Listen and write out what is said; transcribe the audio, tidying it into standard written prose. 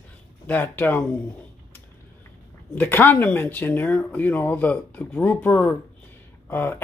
That the condiments in there, you know, the grouper.